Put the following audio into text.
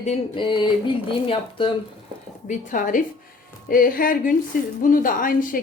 Bildiğim, yaptığım bir tarif. Her gün siz bunu da aynı şekilde.